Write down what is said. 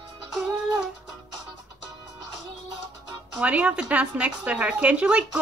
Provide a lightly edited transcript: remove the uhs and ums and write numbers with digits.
Why do you have to dance next to her? Can't you like go